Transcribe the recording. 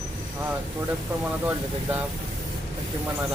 हां, थोड्या प्रमाणात वाढले, एक 10% म्हणायला.